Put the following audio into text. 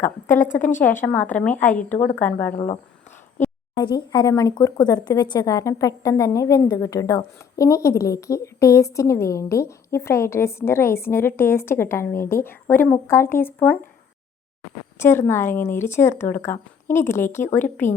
തിളച്ചതിന് ശേഷം മാത്രമേ അരിയിട്ട് കൊടുക്കാൻ പാടുള്ളൂ. അരി അരമണിക്കൂർ കുതിർത്ത് വെച്ച കാരണം പെട്ടെന്ന് തന്നെ വെന്ത് കിട്ടും കേട്ടോ. ഇനി ഇതിലേക്ക് ടേസ്റ്റിന് വേണ്ടി, ഈ ഫ്രൈഡ് റൈസിന്റെ റൈസിനൊരു ടേസ്റ്റ് കിട്ടാൻ വേണ്ടി ഒരു 3/4 ടീസ്പൂൺ ചെറുനാരങ്ങ നീര് ചേർത്ത് കൊടുക്കാം. ഇനി ഇതിലേക്ക് ഒരു